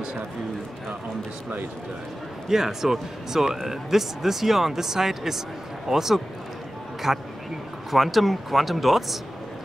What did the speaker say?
Have you on display today? Yeah, so this here on this side is also quantum dots.